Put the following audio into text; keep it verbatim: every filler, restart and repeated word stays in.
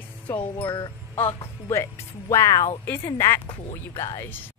Solar eclipse. Wow, isn't that cool, you guys?